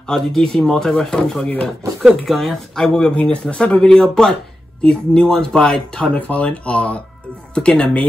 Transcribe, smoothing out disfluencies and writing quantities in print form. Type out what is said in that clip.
The DC Multiverse ones, so I'll give you a quick glance. I will be opening this in a separate video, but these new ones by Todd McFarlane are freaking amazing.